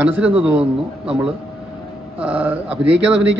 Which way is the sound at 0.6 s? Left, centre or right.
Centre.